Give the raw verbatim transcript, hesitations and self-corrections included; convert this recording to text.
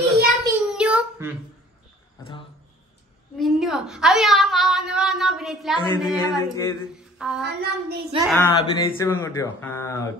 മിന്നു. ഉം. അതാ. മിന്നുവോ? അത് ഞാൻ അഭിനയിച്ചില്ല. ഏത് ഏത് ഏത്? ആ, അഭിനയിച്ച പെൺകുട്ടിയോ? ആ.